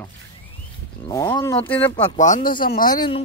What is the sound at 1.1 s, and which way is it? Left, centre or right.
Speech, centre.